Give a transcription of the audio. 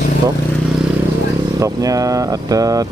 Topnya ada.